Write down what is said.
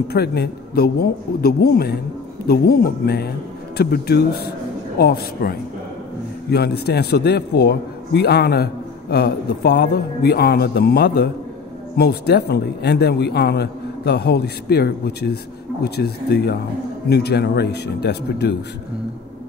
Impregnate the womb of man to produce offspring. You understand? So therefore, we honor the father, we honor the mother, most definitely, and then we honor the Holy Spirit, which is the new generation that's produced.